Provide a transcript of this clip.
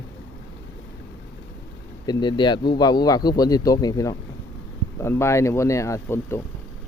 เป็นแดดๆวูบวาบวูบวาบคือฝนสิตกนี่พี่น้อง ตอนบ่ายนี่บ่แน่อาจฝนตก